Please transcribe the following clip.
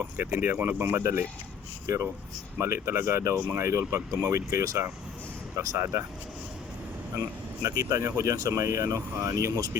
Kahit hindi ako nagmamadali. Pero mali talaga daw, mga idol, pag tumawid kayo sa kalsada. Ang nakita niyo ko diyan sa may Nium Hospital.